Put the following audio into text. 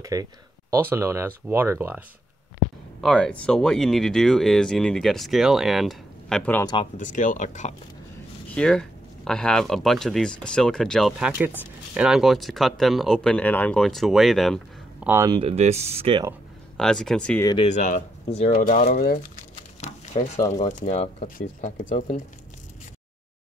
Also known as water glass. Alright, so what you need to do is you need to get a scale, and I put on top of the scale a cup. Here I have a bunch of these silica gel packets, and I'm going to cut them open and I'm going to weigh them on this scale. As you can see, it is zeroed out over there. Okay, so I'm going to now cut these packets open.